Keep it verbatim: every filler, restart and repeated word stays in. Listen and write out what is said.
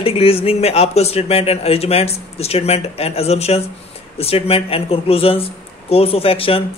Reasoning में आपको statement and arrangements, statement and assumptions, statement and conclusions, course of action.